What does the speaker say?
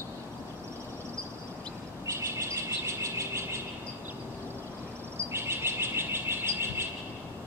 (no speech)